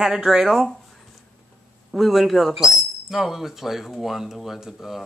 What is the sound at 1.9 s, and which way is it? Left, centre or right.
Speech, centre.